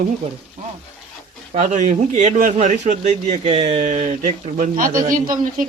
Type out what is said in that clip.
શું કરે? આ તો એ શું કે એડવાન્સમાં રિશ્વત દઈ દે કે ટ્રેક્ટર બંધ ના રહેવા હા તો જીમ દે. તમને.